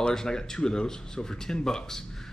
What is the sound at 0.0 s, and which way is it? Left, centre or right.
Speech, centre.